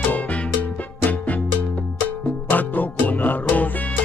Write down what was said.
Pato con arroz.